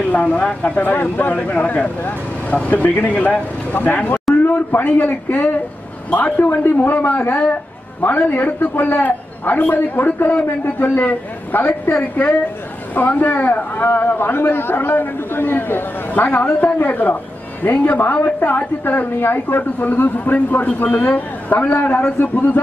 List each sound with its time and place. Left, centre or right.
0.1 s a man's voice: left
12.9 s a man's voice: left